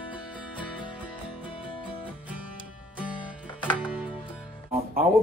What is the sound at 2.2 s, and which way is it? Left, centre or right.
Music, centre.